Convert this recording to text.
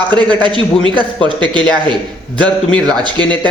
ठाकरे गटाची भूमिका स्पष्ट केली आहे. जर तुम्ही राजकीय नेत्यांना